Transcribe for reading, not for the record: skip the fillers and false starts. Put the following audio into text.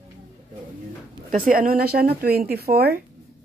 Kasi ano na siya, no? 24?